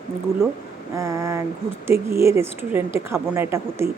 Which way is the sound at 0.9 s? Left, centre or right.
Centre.